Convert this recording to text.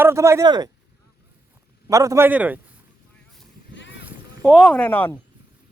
รถทำไมที่นั่นเลย มารถทำไมที่เลย โอ้แน่นอน